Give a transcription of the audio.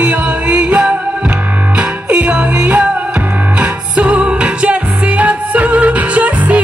Yo, successi.